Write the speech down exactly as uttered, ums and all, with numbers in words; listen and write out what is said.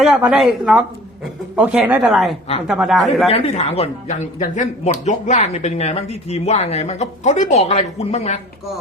ก็มาได้น็อก โอเคไม่เป็นไรมันธรรมดาอยู่แล้ว งั้นพี่ถามก่อนอย่างอย่างเช่นหมดยกแรกเนี่ยเป็นยังไงบ้างที่ทีมว่าไงบ้างเขาเขาได้บอกอะไรกับคุณบ้างไหม ก็